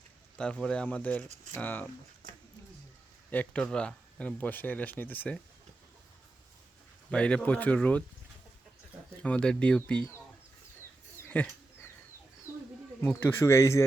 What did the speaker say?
তারপরে আমাদের অ্যাক্টররা এখানে বসে রেস্ট নিতেছে। বাইরে প্রচুর রোদ। আমাদের ডিওপি মুখ টুক শুকাই গেছে।